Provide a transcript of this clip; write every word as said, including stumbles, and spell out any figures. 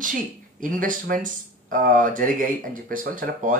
Investments జరిగాయి అని చెప్పేసి వాళ్ళు చాలా పాజిటివ్.